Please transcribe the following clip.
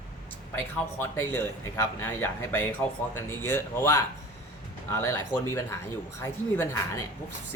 ไปเข้าคอร์สได้เลยนะครับนะอยากให้ไปเข้าคอร์สกันเยอะๆเพราะว่า หลาย ๆ คนมีปัญหาอยู่ใครที่มีปัญหาเนี่ยพวก